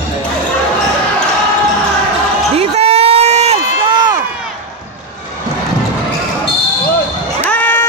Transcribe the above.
Defense! Go!